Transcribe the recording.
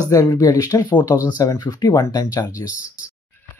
There will be additional 4,750 one-time charges.